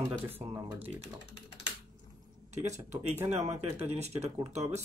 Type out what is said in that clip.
আন্দাজে phone number দিয়ে দিলাম, ঠিক আছে। তো এইখানে আমাকে একটা জিনিস যেটা করতে হবে,